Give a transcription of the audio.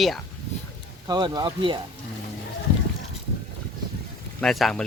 เขาเอิ้นว่าเอาเพี้ย นายช่างเพิ่น